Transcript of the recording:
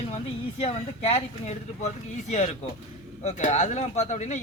வந்து ஈஸியாக வந்து கேரி பண்ணி எடுத்துகிட்டு போகிறதுக்கு ஈஸியாக இருக்கும். ஓகே, அதெல்லாம் பார்த்தோம் அப்படின்னா.